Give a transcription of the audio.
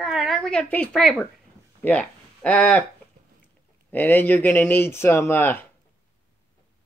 We got a piece of paper. Yeah. And then you're going to need some.